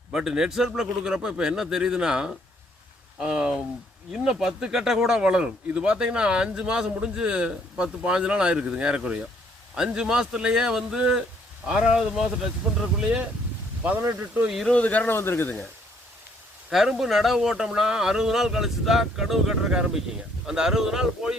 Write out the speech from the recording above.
But நெட்சர்ப்பில் கொடுக்குறப்ப இப்போ என்ன தெரியுதுன்னா, இன்னும் 10 கட்டை கூட வளரும். இது பார்த்தீங்கன்னா 5 மாதம் முடிஞ்சு 10-15 நாள் ஆயிருக்குதுங்க ஏறக்குறைய. 5 மாதத்துலேயே வந்து 6வது மாதம் டச் பண்ணுறதுக்குள்ளேயே 18 to 20 கரணை வந்திருக்குதுங்க. கரும்பு நடவு ஓட்டம்னா 60 நாள் கழிச்சு தான் கணுவு கட்டுறதுக்கு ஆரம்பிக்குங்க. அந்த 60 நாள் போய்.